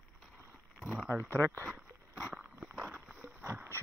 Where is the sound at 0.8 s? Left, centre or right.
Centre.